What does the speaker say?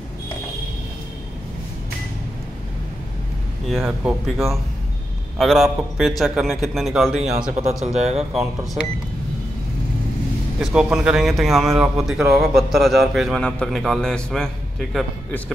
ये है कॉपी का। अगर आपको पेज चेक करने कितने निकाल दिए यहाँ से पता चल जाएगा काउंटर से। इसको ओपन करेंगे तो यहाँ मेरे आपको दिख रहा होगा 72,000 पेज मैंने अब तक निकाले हैं इसमें, ठीक है। इसके।